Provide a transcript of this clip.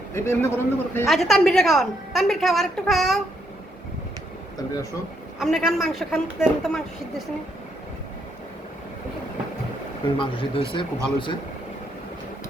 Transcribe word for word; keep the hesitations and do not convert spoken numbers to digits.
এটা এমনি করো, এমনি করো, খাই। আচ্ছা, তানবীরে খাওয়ান, তানবীর খাও, আর একটু খাও। তানভীর আসো। আপনি খান, মাংস খান, দেন তো মাংস সিদ্ধ হয়েছে নি? মাংস সিদ্ধ হয়েছে, খুব ভালো হয়েছে।